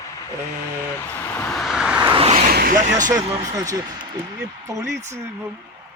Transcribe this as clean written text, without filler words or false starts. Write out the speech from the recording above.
Ja szedłem, słuchajcie, nie po ulicy, bo